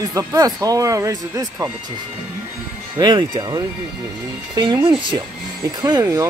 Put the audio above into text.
Is the best all-around racer this competition. Really, though, clean your windshield. And clearly.